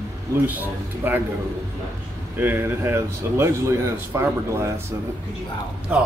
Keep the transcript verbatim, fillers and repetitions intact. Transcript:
Loose tobacco, and it has allegedly has fiberglass in it. Wow. Oh.